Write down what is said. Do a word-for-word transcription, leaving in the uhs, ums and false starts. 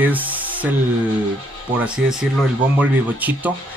Es el, por así decirlo, el Bumblebee bochito.